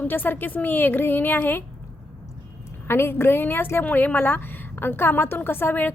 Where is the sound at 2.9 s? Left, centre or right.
Left.